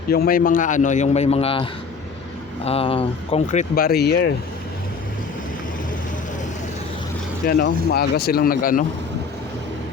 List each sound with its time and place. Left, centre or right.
0.1 s speech: left
2.6 s speech: left
7.4 s speech: left